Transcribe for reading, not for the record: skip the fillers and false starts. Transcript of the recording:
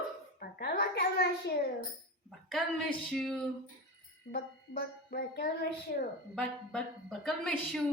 Buckle buckle my shoe. Buckle my shoe. Buck buck buckle my shoe. Buck buck buckle my shoe.